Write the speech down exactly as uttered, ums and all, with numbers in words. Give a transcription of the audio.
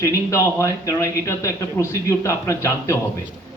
Training দেওয়া হয়, কেননা এটা তো একটা প্রসিডিওরটা আপনার জানতে হবে।